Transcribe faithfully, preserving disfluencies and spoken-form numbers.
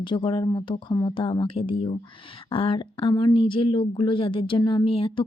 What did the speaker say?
করার মতো ক্ষমতা আমাকে দিও। আর আমার নিজের লোকগুলো যাদের জন্য আমি এত।